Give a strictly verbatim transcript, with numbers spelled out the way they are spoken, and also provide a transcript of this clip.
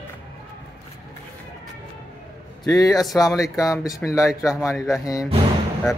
जी अस्सलाम वालेकुम, बिस्मिल्लाहिर्रहमानिर्रहीम।